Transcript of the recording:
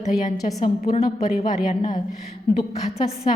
यांच्या संपूर्ण परिवार यांना दुःखाचा.